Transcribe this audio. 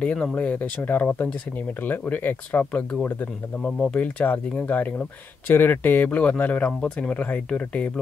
നമ്മൾ ഏകദേശം ഒരു 65 സെൻറ്റിമീറ്ററിൽ ഒരു എക്സ്ട്രാ പ്ലഗ് കൊടുത്തിട്ടുണ്ട്. നമ്മൾ മൊബൈൽ ചാർജിങ്ങും കാര്യങ്ങളും ചെറിയൊരു ടേബിൾ വന്നാൽ ഒരു 50 സെൻറ്റിമീറ്റർ ഹൈറ്റ് ഒരു ടേബിൾ.